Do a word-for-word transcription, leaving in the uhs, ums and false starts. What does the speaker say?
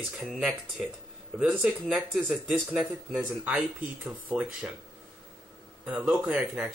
Is connected. If it doesn't say connected, it says disconnected, then there's an I P confliction. And a local area connection.